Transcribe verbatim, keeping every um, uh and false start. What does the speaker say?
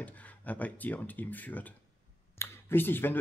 äh, bei dir und ihm führt. Wichtig, wenn du